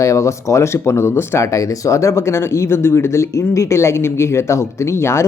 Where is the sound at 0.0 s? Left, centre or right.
Left.